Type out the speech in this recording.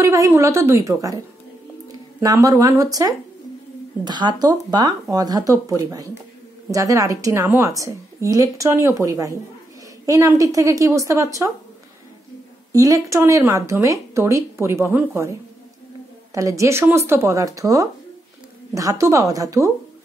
পরিবাহী মূলত দুই প্রকারের। নাম্বার 1 হচ্ছে ধাতব বা অধাতব পরিবাহী, যাদের আরেকটি নামও আছে ইলেকট্রনীয় পরিবাহী। এই নামটির থেকে কি বুঝতে পারছো? ইলেকট্রনের মাধ্যমে তড়িৎ পরিবহন করে। তাহলে যে সমস্ত পদার্থ ধাতু বা অধাতু